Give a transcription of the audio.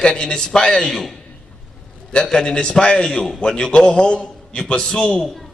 Can inspire you. That can inspire you. When you go home, you pursue.